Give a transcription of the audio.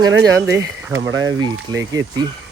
അങ്ങനെ ഞാൻ ദേ നമ്മുടെ വീട്ടിലേക്ക് എത്തി.